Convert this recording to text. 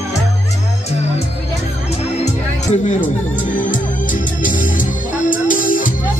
Primero.